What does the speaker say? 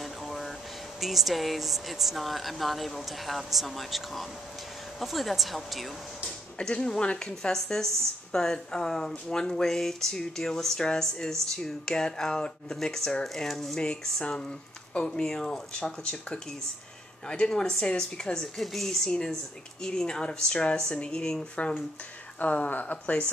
Or these days I'm not able to have so much calm. Hopefully that's helped you. I didn't want to confess this, but one way to deal with stress is to get out the mixer and make some oatmeal chocolate chip cookies. Now, I didn't want to say this because it could be seen as like eating out of stress and eating from a place.